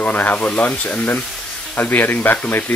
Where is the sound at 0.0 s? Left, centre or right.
Left.